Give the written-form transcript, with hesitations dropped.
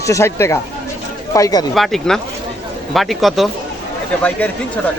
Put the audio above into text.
160 টাকা পাইকারি। বাটিক না? বাটিক কত? এটা পাইকারি 300 টাকা।